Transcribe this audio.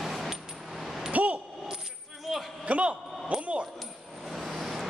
Pull. I got three more. Come on. One more.